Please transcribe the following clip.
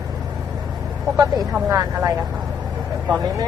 ปกติทำงานอะไรอะคะ ตอนนี้ไม่